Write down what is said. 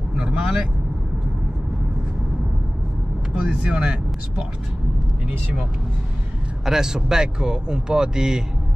Normale, posizione sport. Benissimo. Adesso becco un po' di